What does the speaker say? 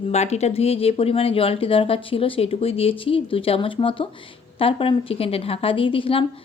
বাটিটা ধুয়ে যে পরিমাণে জলটি দরকার ছিল সেইটুকুই দিয়েছি, 2 চামচ মতো। তারপর আমি চিকেনটা ঢাকা দিয়ে দিয়েছিলাম।